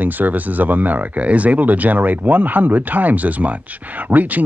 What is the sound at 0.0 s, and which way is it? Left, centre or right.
Speech, right.